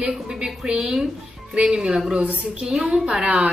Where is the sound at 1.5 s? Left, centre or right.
Right.